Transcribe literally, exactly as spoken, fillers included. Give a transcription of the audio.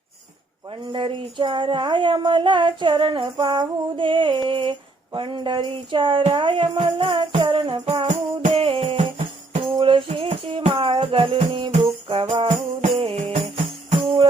पंढरीच्या राया मला चरण पाहू दे, पंढरीच्या राया मला चरण पाहू दे. तुळशीची माळ घालून बुक्का वाहू दे. तुळ.